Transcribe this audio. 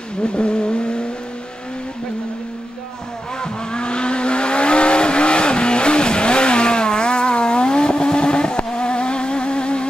Questa è una velocità.